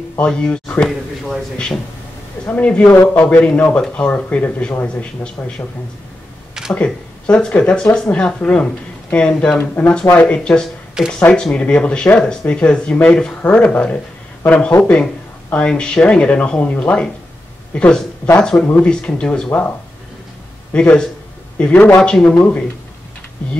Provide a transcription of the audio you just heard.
I'll use creative visualization. How many of you already know about the power of creative visualization, just by show of hands? Okay, so that's good. That's less than half the room. And that's why it just excites me to be able to share this, because you may have heard about it, but I'm hoping I'm sharing it in a whole new light, because that's what movies can do as well. Because if you're watching a movie,